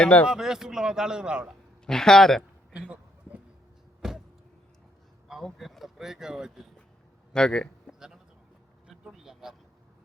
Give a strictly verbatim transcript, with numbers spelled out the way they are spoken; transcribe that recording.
என்ன? ஃபேஸ்புக்ல பார்த்து அழுகுறா அவள. யாரு? ஓகே, அந்த பிரேக்கை வச்சு. ஓகே. பெட்ரோல் இல்லையா கார்ல?